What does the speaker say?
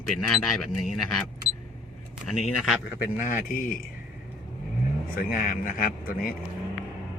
เปลี่ยนหน้าได้แบบนี้นะครับ อันนี้นะครับก็เป็นหน้าที่ สวยงามนะครับ ตัวนี้